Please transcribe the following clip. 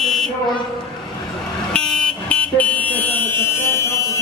Businesses and the success of the